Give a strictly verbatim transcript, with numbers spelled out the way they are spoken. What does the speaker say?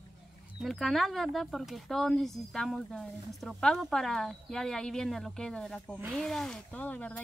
En el canal, ¿verdad? Porque todos necesitamos de nuestro pago para, ya de ahí viene lo que es de la comida, de todo, ¿verdad?